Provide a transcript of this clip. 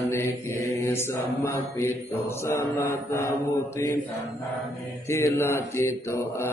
anekehi samappito sarathavuddhi dhīracitto.